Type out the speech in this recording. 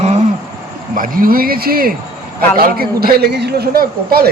বাজি হয়ে গেছে। আর কালকে কোথায় লেগেছিল শোনা? কপালে।